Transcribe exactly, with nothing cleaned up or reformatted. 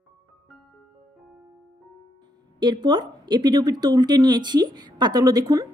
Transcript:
এরপর এপিট ওপিট তো উল্টে নিয়েছি, পাতাগুলো দেখুন।